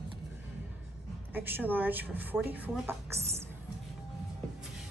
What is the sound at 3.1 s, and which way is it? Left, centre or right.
Music, right.